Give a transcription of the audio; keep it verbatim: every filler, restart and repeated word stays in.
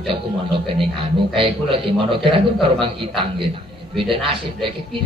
Aku mondok ning anu kayak ku lagi mondok kira ku karo Mang Itang gitu. Beda nasib deh.